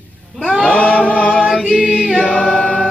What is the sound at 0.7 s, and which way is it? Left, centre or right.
Singing, left.